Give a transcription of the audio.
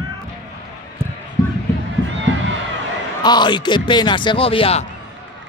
¡Ay, qué pena, Segovia!